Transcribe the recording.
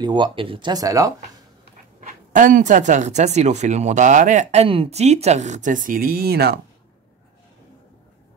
اللي هو اغتسل. أنت تغتسل في المضارع، أنت تغتسلين.